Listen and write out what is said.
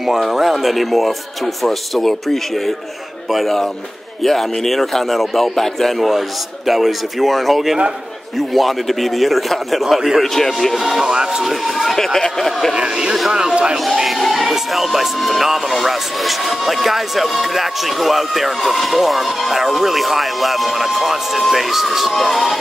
Aren't around anymore for us still to appreciate. But yeah, I mean, the Intercontinental belt back then was, if you weren't Hogan, you wanted to be the Intercontinental Heavyweight Champion. Oh, absolutely. Absolutely. Yeah, the Intercontinental title to me was held by some phenomenal wrestlers. Like guys that could actually go out there and perform at a really high level on a constant basis.